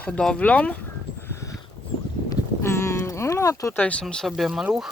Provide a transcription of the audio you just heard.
Hodowlą. No tutaj są sobie maluchy.